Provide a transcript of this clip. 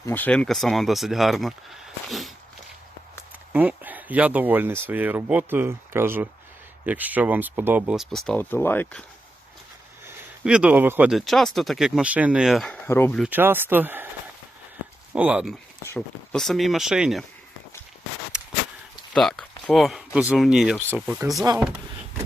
Машинка сама досить гарна. Ну, я довольний своєю роботою. Кажу, якщо вам сподобалось, поставте лайк. Відео виходять часто, так як машини я роблю часто. Ну ладно, що по самій машині. Так, по кузовні я все показав.